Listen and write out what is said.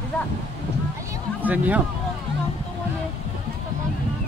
Jani ham.